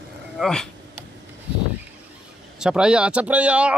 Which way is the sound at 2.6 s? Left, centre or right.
Centre.